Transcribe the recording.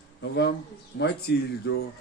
Вам Матильду.